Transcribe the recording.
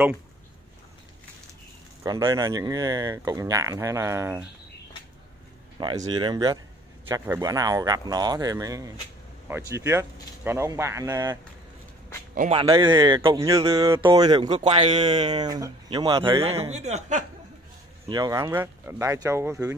Còn đây là những cọng nhạn hay là loại gì đấy không biết. Chắc phải bữa nào gặp nó thì mới hỏi chi tiết. Còn ông bạn đây thì cộng như tôi thì cũng cứ quay, nhưng mà thấy nhiều cái không biết. Đai châu các thứ.